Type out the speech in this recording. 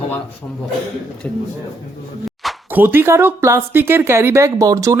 হওয়া সম্ভব। ক্ষতিকারক প্লাস্টিকের ক্যারিব্যাগ বর্জনের।